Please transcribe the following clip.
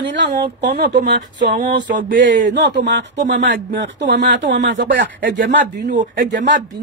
Ní láwọn kan náà tó máa sọ àwọn sọ̀gbẹ́ náà tó máa gbọ̀n, tó máa sọ pé ẹ̀jẹ̀ má bínú o, ẹ̀jẹ̀ má bínú.